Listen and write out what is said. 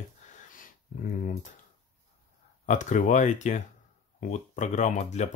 Вот. Открываете. Вот программа для